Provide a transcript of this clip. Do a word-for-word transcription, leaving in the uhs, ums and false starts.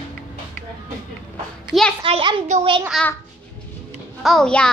Yes, I am doing a... Oh, yeah.